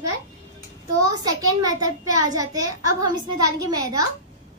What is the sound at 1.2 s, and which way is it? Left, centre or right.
A child's voice, centre.